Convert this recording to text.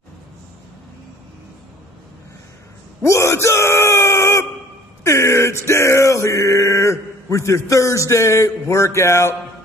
What's up? It's Dale here with your Thursday workout.